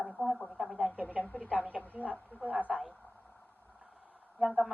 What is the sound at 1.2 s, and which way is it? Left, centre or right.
Speech, left.